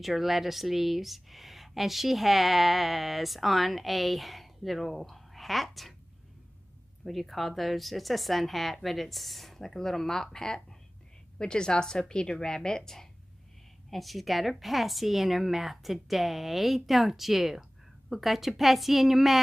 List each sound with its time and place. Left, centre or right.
0.0 s speech: centre
7.1 s a woman's voice: centre